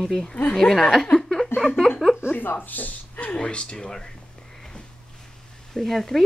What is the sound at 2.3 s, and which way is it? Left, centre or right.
Speech, left.